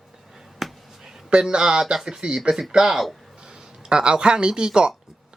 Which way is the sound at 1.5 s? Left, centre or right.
Right.